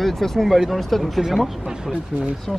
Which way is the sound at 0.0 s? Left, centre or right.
Centre.